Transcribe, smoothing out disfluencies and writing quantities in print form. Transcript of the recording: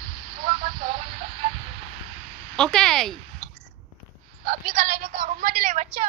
Okey. Tapi kalau dekat rumah dia lain macam.